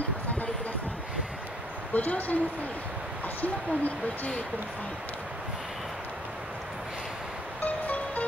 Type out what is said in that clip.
お下がりください。ご乗車の際、足元にご注意ください。